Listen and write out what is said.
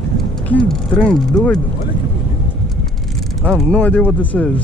Que trem doido. Olha que bonito. I have no idea what this is.